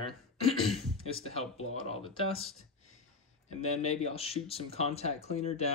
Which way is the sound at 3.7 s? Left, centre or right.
Centre.